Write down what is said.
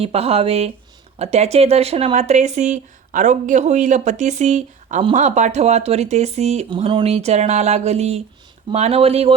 पहावे. त्याचे दर्शन मात्रेसी आरोग्य होईल पतीसी, आम्हा पाठवा त्वरितेसी, म्हणून चरणा लागली. मानवली.